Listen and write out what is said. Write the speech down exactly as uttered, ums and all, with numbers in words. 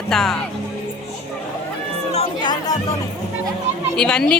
ఇవన్నీ.